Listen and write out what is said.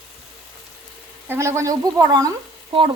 எங்களுக்கு கொஞ்சம் உப்பு போடணும், போடுவோம்.